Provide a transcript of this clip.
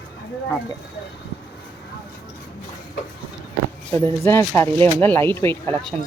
Okay, so designer சாரிலே வந்து light weight collections.